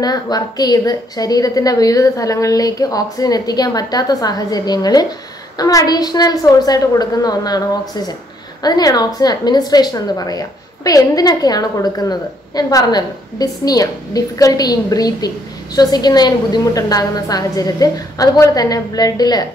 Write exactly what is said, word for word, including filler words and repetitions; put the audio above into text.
Work ചെയ്ത് ശരീരത്തിന്റെ വിവിധ സ്ഥലങ്ങളിലേക്ക് ഓക്സിജൻ എത്തിക്കാൻ പറ്റാത്ത സാഹചര്യങ്ങളിൽ നമ്മൾ അഡീഷണൽ സോഴ്സായിട്ട് കൊടുക്കുന്ന ഒന്നാണ് ഓക്സിജൻ. അതിനെയാണ് ഓക്സിജൻ അഡ്മിനിസ്ട്രേഷൻ എന്ന് പറയുക. അപ്പോൾ എന്തിനൊക്കെയാണ് കൊടുക്കുന്നത്? ഞാൻ പറഞ്ഞല്ലോ, dyspnoea, difficulty in breathing, ശ്വസിക്കുന്നതിന് ബുദ്ധിമുട്ടുണ്ടാകുന്ന സാഹചര്യത്തിൽ, അതുപോലെ തന്നെ ബ്ലഡിൽ